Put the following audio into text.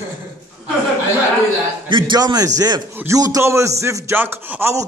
I knew that. You dumb as if. You dumb as if, Jack. I will.